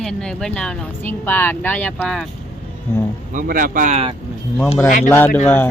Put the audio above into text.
બનાવવાનો સિંગ પાક, ડાળિયા પાક, મમરા પાક. મમરા, લાડવા.